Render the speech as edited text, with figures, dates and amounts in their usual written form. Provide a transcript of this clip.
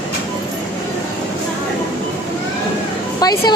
पैसे.